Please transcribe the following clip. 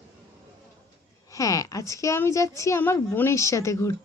হ্যাঁ, আজকে আমি যাচ্ছি আমার বোনের সাথে ঘুরতে।